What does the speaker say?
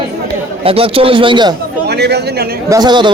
1,40,000 ভাঙ্গা। বেচা কত?